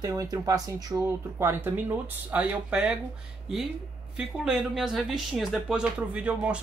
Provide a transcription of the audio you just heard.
Tenho entre um paciente e outro 40 minutos, aí eu pego e fico lendo minhas revistinhas. Depois outro vídeo eu mostro.